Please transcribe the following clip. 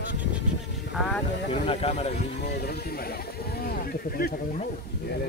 Ah, Tiene una cámara, el mismo dron tiene una cámara. Que se conecta con el móvil.